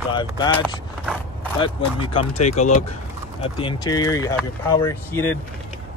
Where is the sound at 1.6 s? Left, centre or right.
Centre.